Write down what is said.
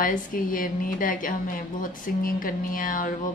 Voice की ये need है कि हमें बहुत सिंगिंग करनी है और वो।